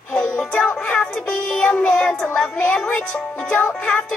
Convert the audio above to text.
Hey, you don't have to be a man to love Manwich. You don't have to.